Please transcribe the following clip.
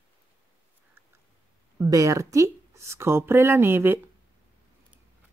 Bertie scopre la neve.